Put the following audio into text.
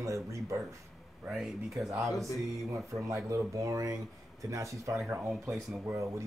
A rebirth, right? Because obviously went from like a little boring to now she's finding her own place in the world. What do